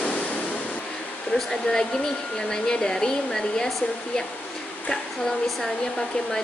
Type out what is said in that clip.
Terus ada lagi nih yang nanya dari Maria Sylvia, Kak, kalau misalnya pakai.